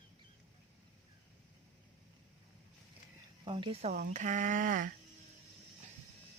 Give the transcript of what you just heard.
ฟองที่สองค่ะ